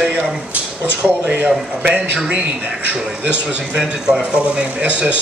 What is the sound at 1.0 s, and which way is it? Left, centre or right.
Speech, right.